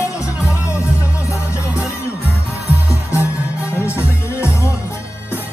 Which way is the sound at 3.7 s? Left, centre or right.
Left.